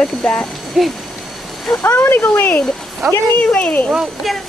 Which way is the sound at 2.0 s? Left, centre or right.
Left.